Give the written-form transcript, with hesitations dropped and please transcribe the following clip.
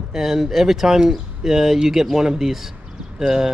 And every time you get one of these.